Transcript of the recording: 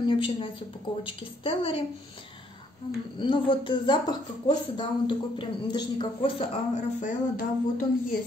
Мне вообще нравятся упаковочки Stellary. Ну вот запах кокоса, да, он такой прям, даже не кокоса, а Рафаэлло, да, вот он есть.